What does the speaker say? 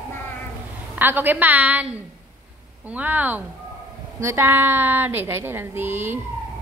À, có cái bàn. Đúng không? Người ta để đấy để làm gì?